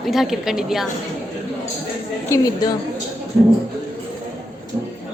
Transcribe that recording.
ಇದು ಹಾಕಿರ್ಕೊಂಡಿದ್ಯಾ ಕಿಮಿದ್ದು?